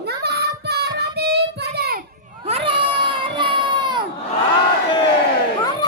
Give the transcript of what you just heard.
નમઃ પાર્વતી પતે, હર હર. હર.